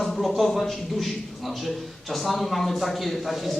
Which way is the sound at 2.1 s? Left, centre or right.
Centre.